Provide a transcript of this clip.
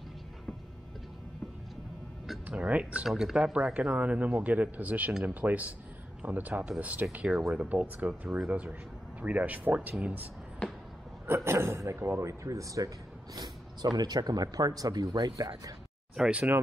All right, so I'll get that bracket on, and then we'll get it positioned in place on the top of the stick here where the bolts go through. Those are 3-14s that go all the way through the stick. So I'm going to check on my parts. I'll be right back. All right, so now I'm